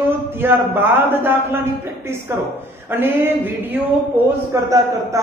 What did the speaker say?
ત્યારબાદ દાખલાની પ્રેક્ટિસ કરો અને વિડીયો પોઝ કરતા કરતા.